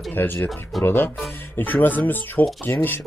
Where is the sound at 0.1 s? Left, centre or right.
Left.